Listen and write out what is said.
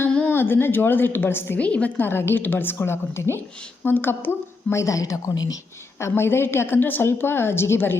ನಾವು ಅದನ್ನು ಜೋಳದ ಹಿಟ್ಟು ಬಳಸ್ತೀವಿ. ಇವತ್ತು ನಾನು ರಾಗಿ ಹಿಟ್ಟು ಬಳಸ್ಕೊಳಕುಂತೀನಿ. 1 ಕಪ್ಪು ಮೈದಾ ಹಿಟ್ಟು ಹಾಕ್ಕೊಂಡೀನಿ. ಮೈದಾ ಹಿಟ್ಟು ಯಾಕಂದ್ರೆ ಸ್ವಲ್ಪ ಜಿಗಿ ಬರಲಿ.